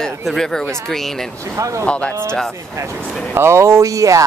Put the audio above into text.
The river was green and all that stuff. St. Patrick's Day. Oh yeah.